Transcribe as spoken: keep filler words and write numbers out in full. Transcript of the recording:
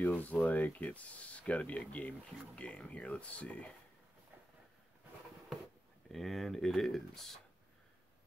Feels like it's gotta be a GameCube game here. Let's see. And it is.